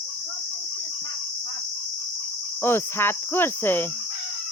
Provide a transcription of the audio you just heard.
ও ছাদ করছে।